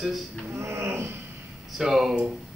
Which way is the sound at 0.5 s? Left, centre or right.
Right.